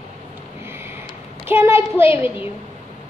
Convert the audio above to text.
Can I play with you?